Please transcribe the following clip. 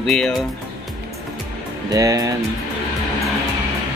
Wheel. Then